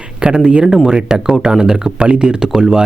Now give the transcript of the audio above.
கடந்த 2 முறை duck out ஆனதற்கு பழி தீர்த்து கொள்வார்.